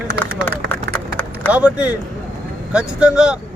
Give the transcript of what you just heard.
చేస్తున్నారు. కాబట్టి ఖచ్చితంగా.